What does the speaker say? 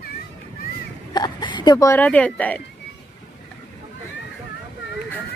ते परत येत आहेत.